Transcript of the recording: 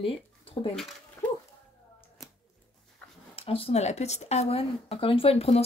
Elle est trop belle. Ouh. Ensuite, on a la petite Awon. Encore une fois, une prononciation.